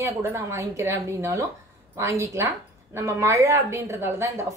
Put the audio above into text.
கூட நான் வாங்கிக்கிறேன் அப்படின்னாலும் வாங்கிக்கலாம். நம்ம மழை அப்படின்றதால தான் இந்த.